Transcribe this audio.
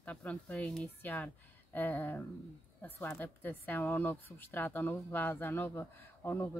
Está pronto para iniciar a sua adaptação ao novo substrato, ao novo vaso, ao novo